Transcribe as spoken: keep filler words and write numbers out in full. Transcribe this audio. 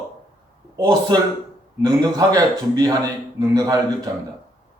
옷을 넉넉하게 준비하니 넉넉할 유자입니다.